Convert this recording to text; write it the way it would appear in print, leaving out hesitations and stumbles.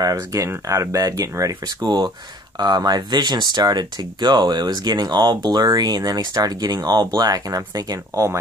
I was getting out of bed, getting ready for school, my vision started to go. It was getting all blurry, and then it started getting all black, and I'm thinking, oh my